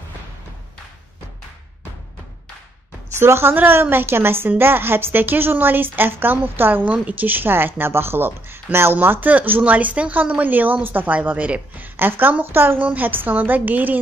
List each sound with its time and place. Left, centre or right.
3.2 s a woman's voice: right
3.5 s a woman's voice: right
8.9 s a woman's voice: right
9.6 s a woman's voice: right